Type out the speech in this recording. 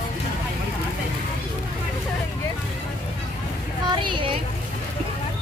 Sorry ya.